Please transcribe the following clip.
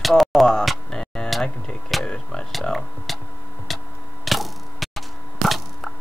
Fall off. Nah, I can take care of this myself.